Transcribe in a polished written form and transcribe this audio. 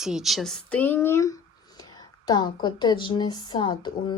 Цій частині. Так, котеджний сад у